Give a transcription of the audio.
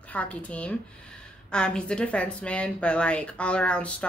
hockey team. He's a defenseman, but like all around star.